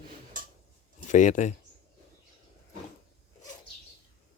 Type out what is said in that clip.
เฟซเลย